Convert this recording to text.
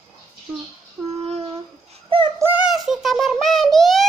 Tutlah si kamar mandi.